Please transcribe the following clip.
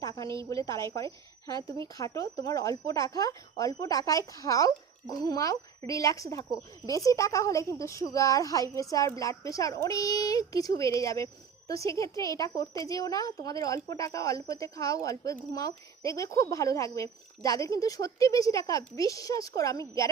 টাকা নেই বলে তারাই করে। হ্যাঁ, তুমি খাটো, তোমার অল্প টাকা, অল্প টাকায় খাও, ঘুমাও, রিল্যাক্স থাকো। বেশি টাকা হলে কিন্তু sugar, high pressure, blood pressure অনেক কিছু বেড়ে যাবে। তো সেক্ষেত্রে এটা করতে যেও না। তোমাদের অল্প টাকা, অল্পতে খাও, অল্প ঘুমাও, দেখবে খুব ভালো থাকবে। যাদের কিন্তু সত্যি বেশি টাকা, বিশ্বাস করো আমি।